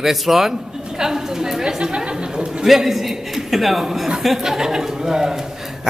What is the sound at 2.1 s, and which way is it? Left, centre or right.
Chatter, right.